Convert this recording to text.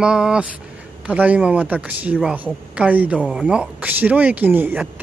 ます。ただいま私は北海道の釧路駅にやって